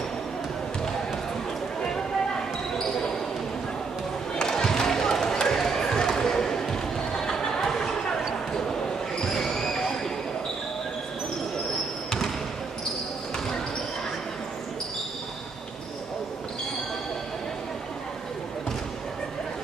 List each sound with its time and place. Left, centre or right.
4.4 s basketball bounce: centre
6.7 s a sound: centre
9.2 s basketball bounce: centre